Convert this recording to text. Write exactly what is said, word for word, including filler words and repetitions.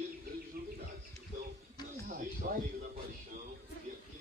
Grandes novidades. Então, na sexta-feira da Paixão, dia quinze.